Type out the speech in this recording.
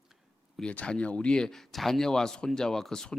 우리의 자녀와 손자와 그 손.